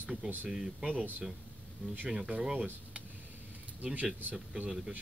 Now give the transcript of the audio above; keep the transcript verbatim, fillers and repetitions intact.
Стукался и падался, ничего не оторвалось. Замечательно себя показали перчатки.